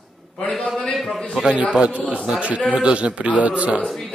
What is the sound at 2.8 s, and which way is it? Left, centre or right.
Speech, right.